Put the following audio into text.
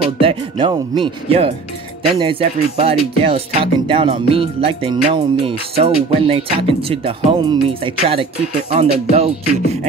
That know me, yeah. Then there's everybody else talking down on me like they know me. So when they talking to the homies, they try to keep it on the low key.